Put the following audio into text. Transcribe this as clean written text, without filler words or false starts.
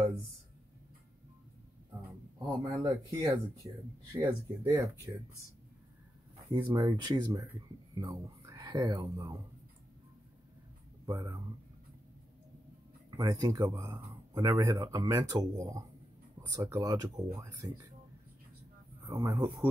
Oh man, look, he has a kid. She has a kid. They have kids. He's married. She's married. No, hell no. But when I think of whenever I hit a mental wall, a psychological wall, I think, oh man,